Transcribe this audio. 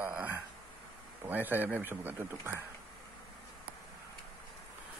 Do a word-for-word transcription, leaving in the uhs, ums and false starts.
Pokoknya sayapnya bisa buka tutup.